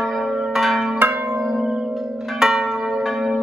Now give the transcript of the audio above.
(no speech)